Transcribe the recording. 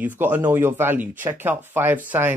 You've got to know your value. Check out 5 signs.